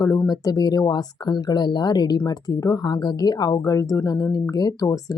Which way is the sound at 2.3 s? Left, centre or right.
Left.